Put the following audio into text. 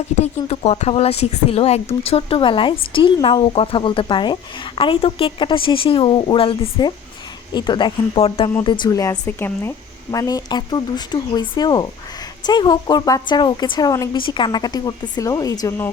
পাখিটাই কিন্তু কথা বলা শিখছিল একদম ছোট্টবেলায়, স্টিল now ও কথা বলতে পারে। আর এই তো কেক কাটা শেষেই ও উড়াল দিছে। এই তো দেখেন পর্দার মধ্যে ঝুলে আছে কেমনে, মানে এত দুষ্টু হয়েছে ও। যাই হোক, ওর বাচ্চারা ওকে ছাড়া অনেক বেশি কান্নাকাটি করতেছিল, এই জন্য।